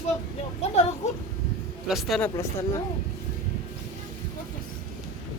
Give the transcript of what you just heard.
Plasta na, plasta na.